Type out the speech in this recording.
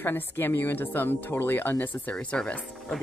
Trying to scam you into some totally unnecessary service.